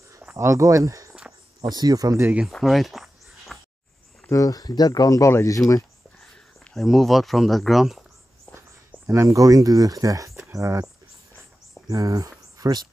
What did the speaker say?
I'll go and I'll see you from there again. All right. To etia ground para ulai dise moi. I move out from that ground and I'm going to the first.